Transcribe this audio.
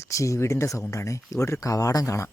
ചീവീടിന്റെ സൗണ്ടാണ്. ഇവിടെ ഒരു കവാടം കാണാം.